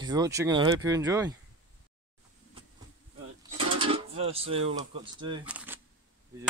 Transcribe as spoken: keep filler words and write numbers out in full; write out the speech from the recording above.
If you're watching, and I hope you enjoy. Right, so firstly, all I've got to do is